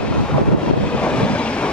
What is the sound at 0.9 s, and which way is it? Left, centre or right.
Vehicle, left.